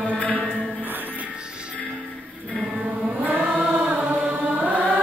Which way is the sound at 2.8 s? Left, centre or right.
Centre.